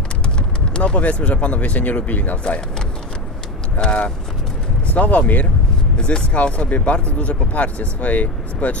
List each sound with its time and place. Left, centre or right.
0.4 s speech: left
3.8 s speech: left